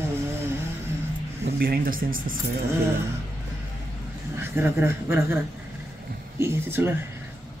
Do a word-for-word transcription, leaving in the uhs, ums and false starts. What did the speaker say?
Mag behind the scenes na, sir. Okay lang. Kara, kara, kara, kara. Ih, solar.